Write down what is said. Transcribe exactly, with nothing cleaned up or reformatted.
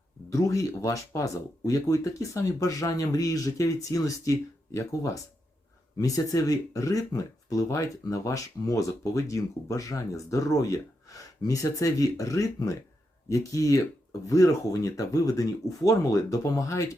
Другий ваш пазл, у якої такі самі бажання, мрії, життєві цінності, як у вас. Місяцеві ритми впливають на ваш мозок, поведінку, бажання, здоров'я. Місяцеві ритми, які вираховані та виведені у формули, допомагають.